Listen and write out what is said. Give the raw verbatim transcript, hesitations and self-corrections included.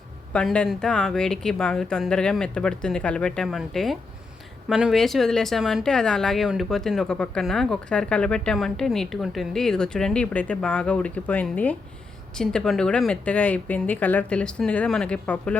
పండంతా ఆ వేడికి బాగా తొందరగా మెత్తబడుతుంది కలబెట్టామంటే. మనం వేసి వదిలేసామంటే అది అలాగే ఉండిపోతుంది ఒక పక్కన. ఒకసారి కలబెట్టామంటే నీట్గా ఉంటుంది. ఇదిగో చూడండి, ఇప్పుడైతే బాగా ఉడికిపోయింది. చింతపండు కూడా మెత్తగా అయిపోయింది. కలర్ తెలుస్తుంది కదా మనకి పప్పులో.